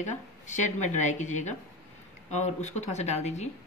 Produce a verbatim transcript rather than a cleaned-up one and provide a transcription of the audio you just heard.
Shade में dry कीजिएगा और उसको थोड़ा सा डाल दीजिए।